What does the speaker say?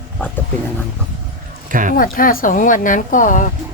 อาจจะเป็นอย่างนั้นครับ ครับ งวด52งวดนั้นก็